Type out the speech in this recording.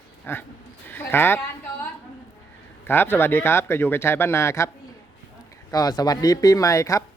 อ่ะ ครับ ครับ สวัสดีครับ ก็อยู่กับชัยบ้านนาครับ ก็สวัสดีปีใหม่ครับ